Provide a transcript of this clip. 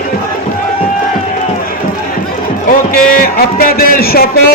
ওকে, আপনাদের সকল।